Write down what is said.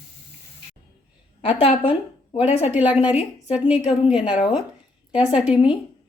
आता आपण वड्यासाठी लागणारी चटणी करून घेणार आहोत. त्यासाठी मी